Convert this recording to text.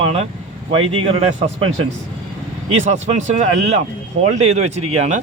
ആണ് വൈദികരുടെ സസ്പെൻഷൻസ്. ഈ സസ്പെൻഷൻ എല്ലാം ഹോൾഡ് ചെയ്ത് വെച്ചിരിക്കുകയാണ്.